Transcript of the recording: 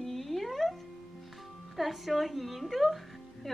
Dia. Tá sorrindo?